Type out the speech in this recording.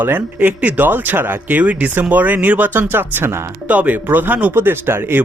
বলেন, একটি দল ছাড়া কেউই ডিসেম্বরে নির্বাচন চাচ্ছে না। তবে প্রধান উপদেষ্টার এই